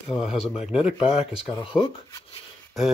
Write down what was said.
Has a magnetic back. It's got a hook.